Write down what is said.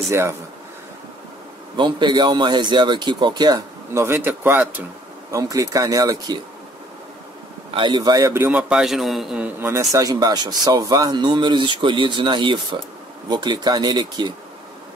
Reserva. Vamos pegar uma reserva aqui qualquer, 94. Vamos clicar nela aqui. Aí ele vai abrir uma página, uma mensagem embaixo, ó, salvar números escolhidos na rifa. Vou clicar nele aqui.